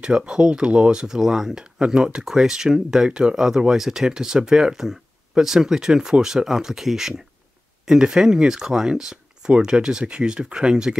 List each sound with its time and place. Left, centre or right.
0.0 s speech: centre